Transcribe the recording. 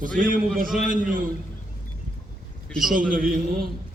По своєму бажанню пішов на війну.